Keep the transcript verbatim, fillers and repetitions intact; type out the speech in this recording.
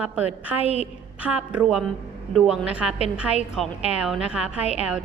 มาเปิดไพ่ภาพรวมดวงนะคะ เป็นไพ่ของ L นะคะ ไพ่ L.